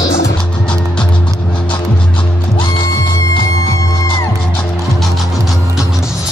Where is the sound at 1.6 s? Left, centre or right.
Left.